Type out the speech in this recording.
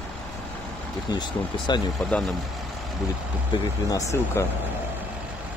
Техническому описанию по данным будет прикреплена ссылка.